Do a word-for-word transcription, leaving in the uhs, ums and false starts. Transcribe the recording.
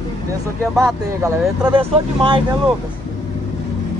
Pensou que ia bater, galera. Ele atravessou demais, né, Lucas?